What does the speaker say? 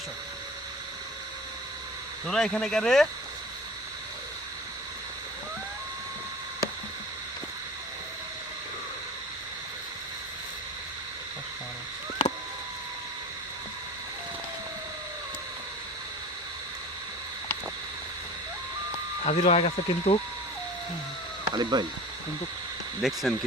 তোরা এখানে কে রে? হাজির হয়ে গেছে কিন্তু। আলিফ ভাই, কিন্তু দেখছেন।